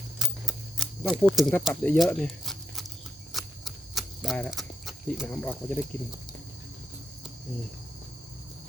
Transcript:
ต้องพูดถึงถ้าตัดเยอะๆเนี่ย ได้แล้วที่น้ำออกก็จะได้กิน นี่